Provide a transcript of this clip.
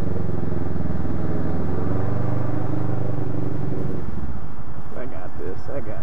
I got this. I got